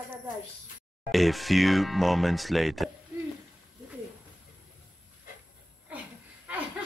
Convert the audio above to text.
Guys. A few moments later.